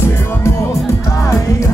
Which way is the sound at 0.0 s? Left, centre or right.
Left.